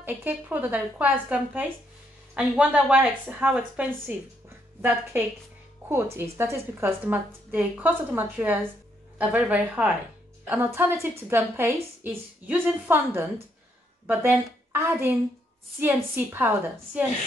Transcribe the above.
A cake product that requires gumpaste, and you wonder why how expensive that cake quote is. That is because the cost of the materials are very, very high. An alternative to gumpaste is using fondant, but then adding CMC powder.